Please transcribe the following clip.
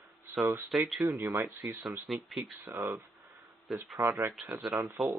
So stay tuned, you might see some sneak peeks of this project as it unfolds.